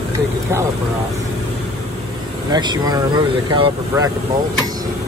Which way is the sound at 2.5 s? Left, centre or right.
Centre.